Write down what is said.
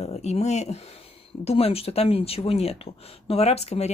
И мы думаем, что там ничего нету. Но в арабском варианте